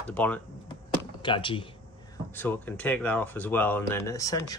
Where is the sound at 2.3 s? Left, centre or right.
Centre.